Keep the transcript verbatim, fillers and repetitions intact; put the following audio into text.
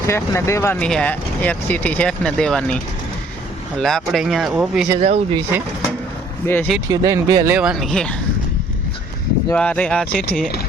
શેઠને દેવાની છે, એક ચીઠી શેઠને દેવાની. એટલે આપણે અહીંયા ઓફિસે જવું જોઈશે. બે ચીઠીઓ દઈને બે લેવાની છે. જો આ રે આ ચીઠી.